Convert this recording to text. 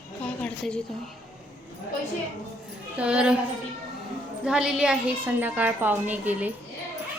काय काढताय जी तुम्ही? तर झालेली आहे संध्याकाळ, पाहुणे गेले.